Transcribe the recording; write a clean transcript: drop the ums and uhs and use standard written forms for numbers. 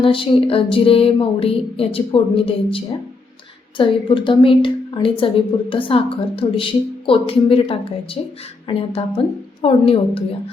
अशी जिरे, मोहरी याची फोडणी द्यायची आहे. चवीपुरतं मीठ आणि चवीपुरतं साखर, थोडीशी कोथिंबीर टाकायची आणि आता आपण फोडणी ओतूया.